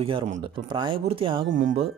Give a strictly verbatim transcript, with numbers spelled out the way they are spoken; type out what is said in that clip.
സംഭവിക്കാറുമുണ്ട്. അപ്പോൾ പ്രായപൂർത്തിയാകും മുമ്പ്.